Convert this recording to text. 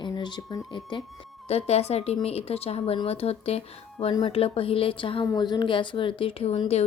Energy पण येते. तर त्यासाठी मी इथं चहा बनवत होते, पण म्हटलं पहिले चहा मोजून गॅसवरती ठेवून देऊ.